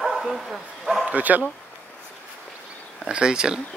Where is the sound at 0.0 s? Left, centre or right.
Centre.